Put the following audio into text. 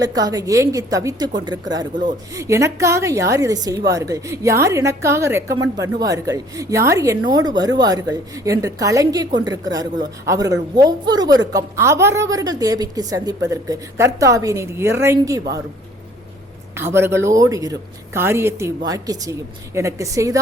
ஏங்கி தவித்துக் கொண்டிருக்கிறார்களோ, எனக்காக யார் இதை செய்வார்கள், யார் எனக்காக ரெக்கமெண்ட் பண்ணுவார்கள், யார் என்னோடு வருவார்கள் என்று கலங்கி கொண்டிருக்கிறார்களோ, அவர்கள் ஒவ்வொருவருக்கும் அவரவர்கள் தேவைக்கு சந்திப்பதற்கு கர்த்தாவே நீர் இறங்கி வாரும், அவர்களோடு இரும், காரியத்தை வாய்க்க செய்யும். எனக்கு செய்த.